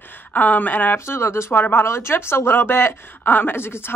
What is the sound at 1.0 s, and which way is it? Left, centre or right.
Speech, left.